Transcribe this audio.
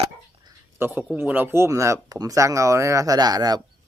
ตัวควบคุมอุณหภูมินะครับ ผมสั่งเอาในลาซาด้านะครับ